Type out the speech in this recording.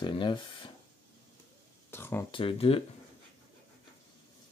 9, 32.